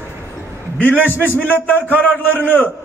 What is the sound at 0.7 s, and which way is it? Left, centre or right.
A man's voice, left.